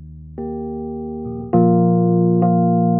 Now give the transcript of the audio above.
(no speech)